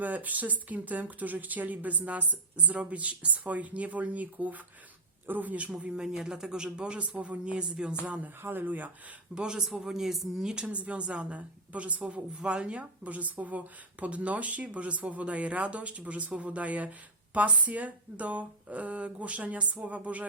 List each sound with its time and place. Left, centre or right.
0.0 s speech: right
5.9 s speech: centre
7.2 s speech: right
8.4 s speech: right
9.3 s speech: centre
10.5 s speech: right
12.0 s speech: right
13.1 s speech: right